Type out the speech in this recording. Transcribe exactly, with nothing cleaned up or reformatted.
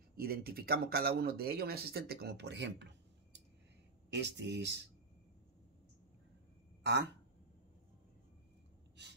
Identificamos cada uno de ellos, mi asistente, como por ejemplo, este es A.